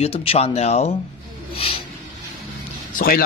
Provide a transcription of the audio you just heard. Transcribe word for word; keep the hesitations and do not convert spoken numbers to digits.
YouTube channel. So, kailangan